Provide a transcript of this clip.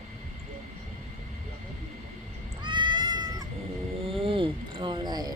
เอาอะไร